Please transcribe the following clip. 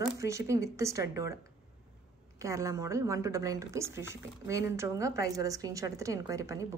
Free shipping with ஸ்டட்டோட. Kerala model, 1299 rupees, free shipping. வேணுன்றவங்க ப்ரைஸோட screenshot எடுத்துகிட்டு enquiry பண்ணி book.